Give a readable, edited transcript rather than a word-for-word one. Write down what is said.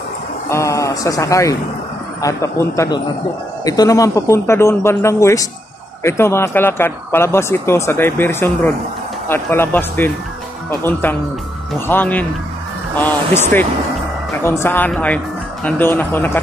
Sasakay at papunta doon. At ito naman papunta doon bandang west. Ito mga kalakad, palabas ito sa diversion road at palabas din papuntang Buhangin District na kung saan ay nandoon ako.